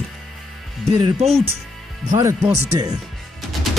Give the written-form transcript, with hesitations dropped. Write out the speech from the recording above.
Bureau report, Bharat positive.